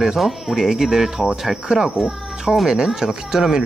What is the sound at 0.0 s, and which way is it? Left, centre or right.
Speech, centre.